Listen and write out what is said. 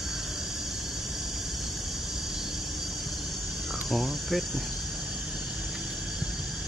Khó phết này.